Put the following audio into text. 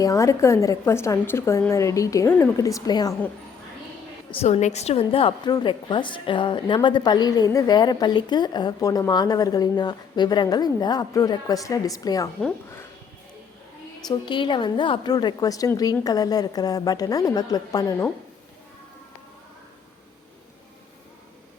யாருக்கு அந்த ரெக்வஸ்ட் அனுப்பிச்சிருக்கோங்கிற டீட்டெயிலும் நமக்கு டிஸ்பிளே ஆகும். ஸோ நெக்ஸ்ட்டு வந்து அப்ரூவ் ரெக்வஸ்ட். நமது பள்ளியிலேருந்து வேறு பள்ளிக்கு போன மாணவர்களின் விவரங்கள் இந்த அப்ரூவ் ரெக்வஸ்ட்டில் டிஸ்பிளே ஆகும். ஸோ கீழே வந்து அப்ரூவ் ரெக்வஸ்ட்டும் க்ரீன் கலரில் இருக்கிற பட்டனை நம்ம கிளிக் பண்ணணும்.